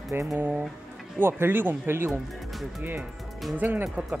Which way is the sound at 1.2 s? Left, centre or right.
Right.